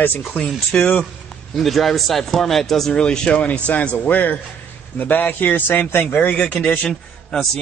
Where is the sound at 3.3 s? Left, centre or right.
Left.